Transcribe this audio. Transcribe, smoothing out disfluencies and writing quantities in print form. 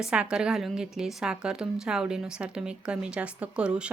साखर घालून घेतली. साखर तुमच्या आवडीनुसार तुम्ही कमी जास्त करू शकता.